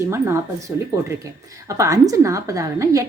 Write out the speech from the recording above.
40 சொல்லி போட்டிருக்கேன். அப்போ 5 40 ஆகுனா.